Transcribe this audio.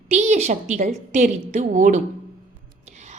தீய சக்திகள் தெரித்து ஓடும்.